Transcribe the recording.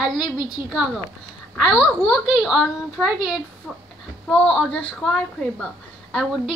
I live in Chicago. I was working on 28th floor of the skyscraper. I was.